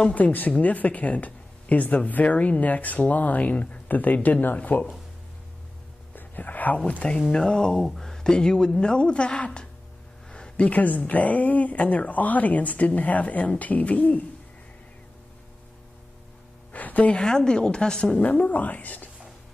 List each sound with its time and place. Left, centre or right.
0.1 s speech: left
6.1 s whispering: left
7.2 s speech: centre; by 9.7 s left
10.3 s a sound: left
10.7 s speech: left
16.7 s music: left
17.1 s speech: centre
18.2 s speech: left